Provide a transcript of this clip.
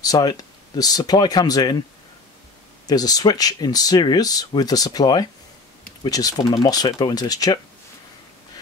So the supply comes in, there's a switch in series with the supply, which is from the MOSFET built into this chip.